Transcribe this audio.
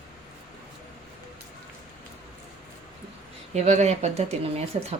हे बघा, या पद्धतीनं मी असं थाप.